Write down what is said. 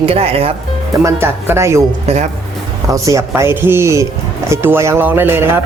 ก็ได้นะครับ น้ำมันจักรก็ได้อยู่นะครับ เอาเสียบไปที่ไอตัวยางรองได้เลยนะครับ